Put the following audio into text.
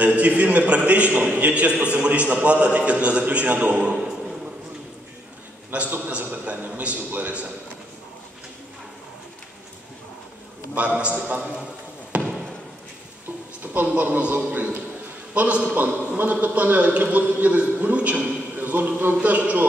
Ті фільми практично є чисто символічна плата тільки для заключення договору. Наступне запитання. Мисюк Лариса. Барна Степан. Степан Барна, "За Україну". Пане Степан, у мене питання, яке є десь болючим, з огляду на те, що